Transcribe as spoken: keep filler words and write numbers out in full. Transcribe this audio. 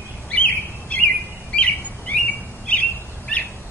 (no speech)